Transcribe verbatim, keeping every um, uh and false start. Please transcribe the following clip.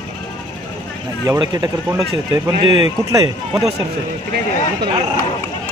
नाही, एवढं केटकर कोण लक्ष देते, पण ते कुठलं आहे, कोणत्या वस्तीवरचं आहे?